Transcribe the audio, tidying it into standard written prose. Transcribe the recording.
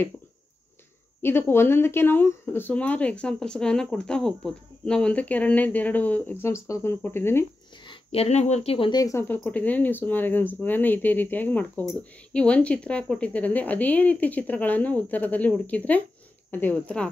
ಇದಕ್ಕೂ ಒಂದೊಂದಕ್ಕೆ ನಾವು ಸುಮಾರು ಎಕ್ಸಾಂಪಲ್ಸ್ಗಳನ್ನು ಕೊಡ್ತಾ ಹೋಗ್ಬೋದು. ನಾವು ಒಂದಕ್ಕೆ ಎರಡನೇದು ಎರಡು ಎಕ್ಸಾಂಪಲ್ಸ್ಗಳನ್ನು ಕೊಟ್ಟಿದ್ದೀನಿ, ಎರಡನೇ ಹೋಲಿಕೆಗೆ ಒಂದೇ ಎಕ್ಸಾಂಪಲ್ ಕೊಟ್ಟಿದ್ದೀನಿ. ನೀವು ಸುಮಾರು ಎಕ್ಸಾಂಪಲ್ಸ್ಗಳನ್ನು ಇದೇ ರೀತಿಯಾಗಿ ಮಾಡ್ಕೋಬೋದು. ಈ ಒಂದು ಚಿತ್ರ ಕೊಟ್ಟಿದ್ದೀರಂದರೆ ಅದೇ ರೀತಿ ಚಿತ್ರಗಳನ್ನು ಉತ್ತರದಲ್ಲಿ ಹುಡುಕಿದರೆ ಅದೇ ಉತ್ತರ.